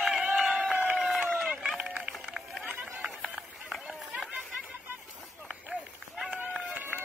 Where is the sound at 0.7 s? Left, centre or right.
Right.